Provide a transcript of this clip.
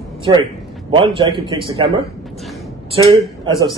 Three. One, Jacob kicks the camera. Two, as I've